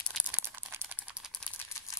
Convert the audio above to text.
(no speech)